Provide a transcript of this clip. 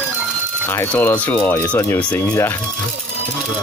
他还做得出哦，也是很有型一下。